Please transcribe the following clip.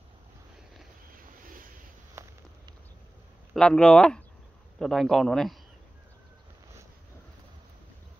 Lăn rồi á. Cho đây con nữa này.